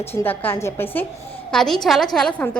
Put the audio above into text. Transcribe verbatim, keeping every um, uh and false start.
వచ్చిందక్క అని చెప్పేసి. అది చాలా చాలా సంతోషం.